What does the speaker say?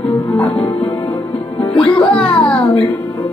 Whoa!